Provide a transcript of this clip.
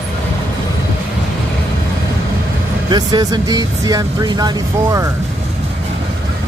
This is indeed CN 394.